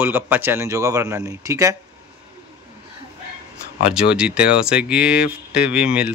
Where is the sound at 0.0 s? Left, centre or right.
Centre.